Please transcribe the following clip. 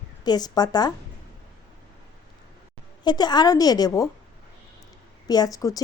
তেজপাতা। এতে আরও দিয়ে দেব পেঁয়াজ কুচি।